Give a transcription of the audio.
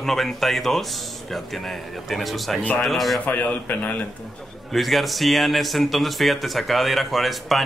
92, ya tiene sus añitos. Todavía no había fallado el penal entonces. Luis García en ese entonces, fíjate, se acaba de ir a jugar a España.